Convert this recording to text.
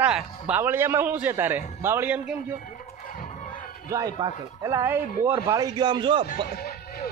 હા, બાવળિયામાં શું છે તારે? બાવળિયામાં કેમ ગયો? જો આ પાકલ, એટલે આ બોર ભાળી ગયો આમ જો.